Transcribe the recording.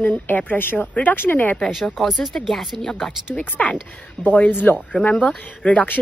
In air pressure. Reduction in air pressure causes the gas in your gut to expand. Boyle's law. Remember, reduction